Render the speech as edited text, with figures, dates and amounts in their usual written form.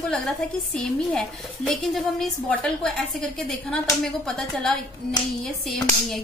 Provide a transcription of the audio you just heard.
को लग रहा था कि सेम ही है, लेकिन जब हमने इस बॉटल को ऐसे करके देखा ना तब मेरे को पता चला नहीं ये सेम नहीं है।